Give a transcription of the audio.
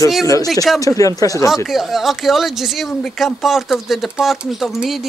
It's just totally unprecedented. Archaeologists even become part of the Department of Media.